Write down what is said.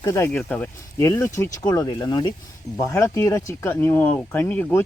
ಚಿಕ್ಕದಾಗಿರ್ತವೆ, ಎಲ್ಲೂ ಚುಚ್ಕೊಳ್ಳೋದಿಲ್ಲ. ನೋಡಿ, ಬಹಳ ತೀರಾ ಚಿಕ್ಕ, ನೀವು ಕಣ್ಣಿಗೆ.